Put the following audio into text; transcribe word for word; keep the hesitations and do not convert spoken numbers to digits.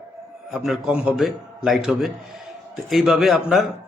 আপনার কম হবে, লাইট হবে। তো এইভাবে আপনার।